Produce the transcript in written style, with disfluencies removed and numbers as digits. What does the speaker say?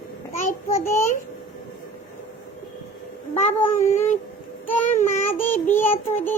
তারপরে বাবা অন্য একটা মা দিয়ে বিয়ে করে।